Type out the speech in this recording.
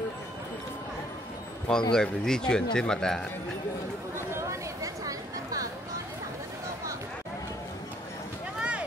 Mọi người phải di chuyển trên mặt đá.